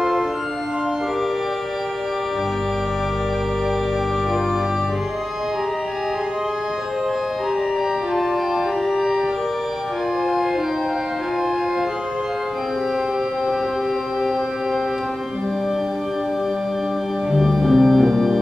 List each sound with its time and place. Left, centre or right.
8.2 s organ: centre
17.3 s organ: centre